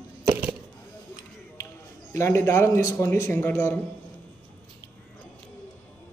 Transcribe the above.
ఇలాంటి దారం తీసుకోండి, శంకర్ దారం.